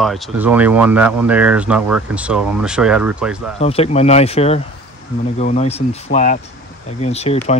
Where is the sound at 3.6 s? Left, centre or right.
Centre.